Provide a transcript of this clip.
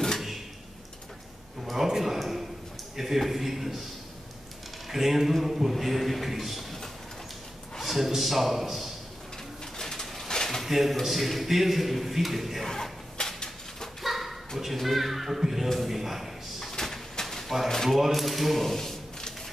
Hoje, o maior milagre é ver vidas crendo no poder de Cristo, sendo salvas e tendo a certeza de vida eterna. Continue operando milagres para a glória do teu nome.